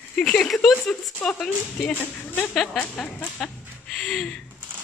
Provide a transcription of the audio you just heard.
给狗做床垫。